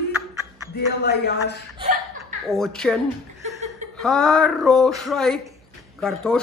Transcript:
Делаешь очень хорошей картошка.